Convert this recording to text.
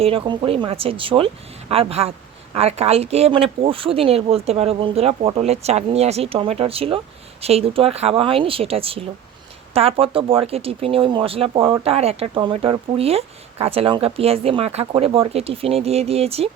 এরকম করেই মাছের ঝোল আর ভাত। আর কালকে মানে পরশু দিনের বলতে পারো বন্ধুরা, পটলের চাটনি আর সেই টমেটোর ছিল, সেই দুটো আর খাওয়া হয়নি, সেটা ছিল। তারপর তো বরকে টিফিনে ওই মশলা পরোটা আর একটা টমেটোর পুড়িয়ে কাঁচা লঙ্কা পেঁয়াজ দিয়ে মাখা করে বরকে টিফিনে দিয়ে দিয়েছি।